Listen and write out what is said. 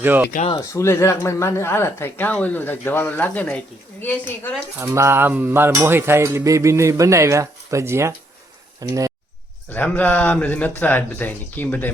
જો કાં સુલે જરાક મને માને આરા થાય, કાં ઓલો જરાક દવાળો લાગે ને એટલે. ગેસ કરે. આમાં આમ મારે મોહી થાય એટલે બે બીને બનાવ્યા ભજીયા. અને રામ રામ ને નથરા બધા કી બધા.